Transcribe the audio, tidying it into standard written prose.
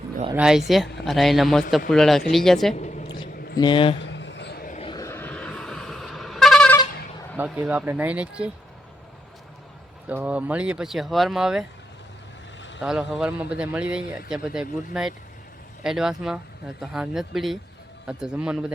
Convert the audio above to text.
રાઈ છે, આ રાઈના મસ્ત ફૂલડા ખીલી ગયા છે ને. બાકી હવે આપણે નાહી નાખીએ, તો મળીએ પછી સવારમાં. હવે તો હાલો, સવારમાં બધા મળી રહીએ. અત્યારે બધા ગુડ નાઇટ એડવાન્સમાં. તો હા, નથી પડી, તો જમવાનું બધા.